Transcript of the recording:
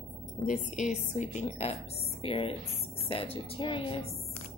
This is Sweeping Up Spirits, Sagittarius.